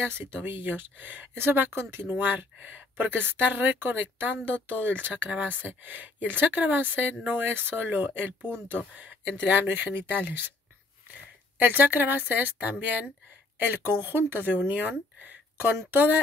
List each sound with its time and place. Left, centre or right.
0.0 s speech: right
11.5 s speech: right